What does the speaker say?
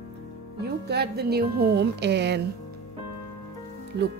You got the new home and look.